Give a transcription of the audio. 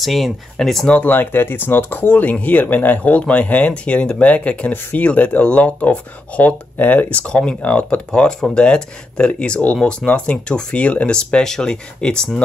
Seen, and it's not like that it's not cooling here. When I hold my hand here in the back, I can feel that a lot of hot air is coming out, but apart from that, there is almost nothing to feel, and especially it's